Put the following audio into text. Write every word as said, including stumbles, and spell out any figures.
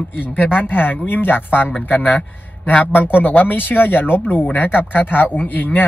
อิงเพชรบ้านแพงอุ้มอิมอยากฟังเหมือนกันนะนะครับบางคนบอกว่าไม่เชื่ออย่าลบหลู่นะกับคาถาอุ๋งอิงเนี่ย